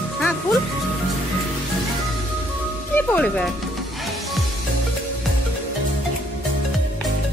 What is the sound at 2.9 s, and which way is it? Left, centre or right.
Music, centre.